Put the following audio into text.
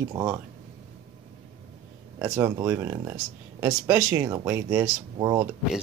Keep on. That's what I'm believing in this. Especially in the way this world is.